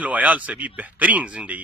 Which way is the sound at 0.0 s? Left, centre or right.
Right.